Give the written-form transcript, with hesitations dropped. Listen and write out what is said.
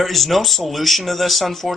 There is no solution to this, unfortunately.